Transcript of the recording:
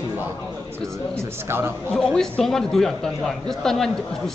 Too long to scout out. You always don't want to do it on turn 1 because turn 1 if you